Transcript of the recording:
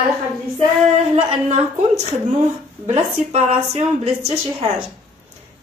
الطريقة اللي ساهله انكم تخدموه بلا séparation بلا حتى شي حاجة.